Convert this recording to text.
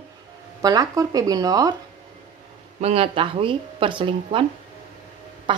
Pelakor Pebinor mengetahui perselingkuhan.